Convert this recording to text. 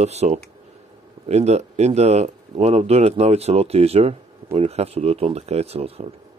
So when I'm doing it now, it's a lot easier. When you have to do it on the car, it's a lot harder.